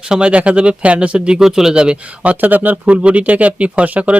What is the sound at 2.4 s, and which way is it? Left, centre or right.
Speech, right.